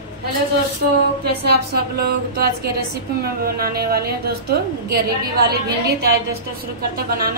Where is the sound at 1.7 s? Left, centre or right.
Right.